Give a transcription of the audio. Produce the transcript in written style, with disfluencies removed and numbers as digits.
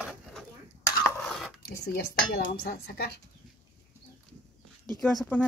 Esto ya está, ya la vamos a sacar. ¿Y qué vas a poner?